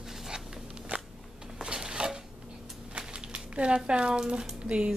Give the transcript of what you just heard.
Then I found these.